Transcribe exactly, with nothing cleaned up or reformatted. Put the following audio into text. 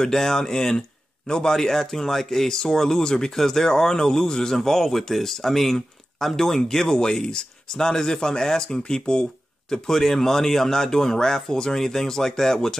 Down and nobody acting like a sore loser, because there are no losers involved with this. I mean, I'm doing giveaways. It's not as if I'm asking people to put in money. I'm not doing raffles or anything like that, which